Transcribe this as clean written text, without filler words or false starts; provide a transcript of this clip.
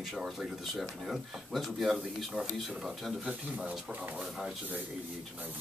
Showers later this afternoon. Winds will be out of the east-northeast at about 10 to 15 miles per hour, and highs today 88 to 90.